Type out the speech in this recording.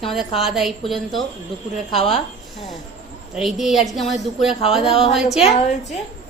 আমাদের খাওয়া দাওয়া এই পর্যন্ত, দুপুরের খাওয়া। হ্যাঁ। এই দিয়ে আজকে আমাদের দুপুরে খাওয়া দাওয়া হয়েছে। হয়েছে।